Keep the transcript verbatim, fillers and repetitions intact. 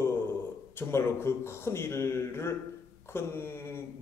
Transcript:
정말로 그 큰 일을 큰.